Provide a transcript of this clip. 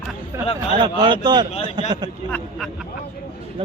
અરે પડતર.